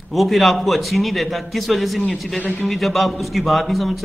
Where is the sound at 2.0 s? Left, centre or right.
Left.